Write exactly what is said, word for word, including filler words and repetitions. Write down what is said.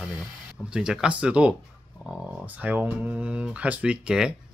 하네요. 아무튼 이제 가스도 어, 사용할 수 있게.